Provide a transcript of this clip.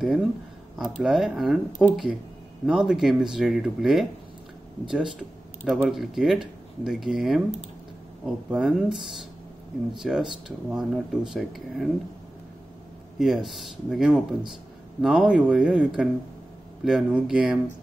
Then apply and OK. Now the game is ready to play. Just double click it. The game opens in just 1 or 2 seconds. Yes, the game opens. Now over here you can play a new game.